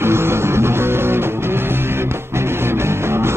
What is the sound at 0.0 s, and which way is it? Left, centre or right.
Music, right.